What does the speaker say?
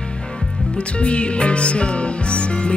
But we ourselves may